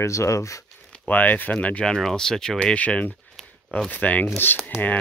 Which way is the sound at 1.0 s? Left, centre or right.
Left.